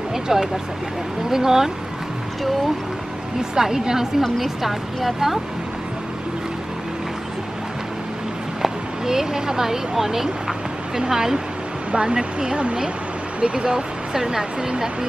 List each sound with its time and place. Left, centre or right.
0.1 s speech: centre
3.5 s speech: centre
4.2 s a woman's voice: centre
8.6 s speech: centre